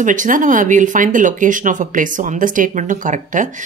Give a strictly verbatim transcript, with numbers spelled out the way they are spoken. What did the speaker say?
வச்சு தான் நம்ம will find the location of a place. So அந்த ஸ்டேட்மெண்ட்டும் கரெக்டு.